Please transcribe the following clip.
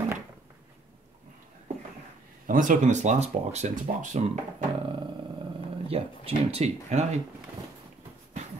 And let's open this last box, and it's a box from, yeah, GMT. And I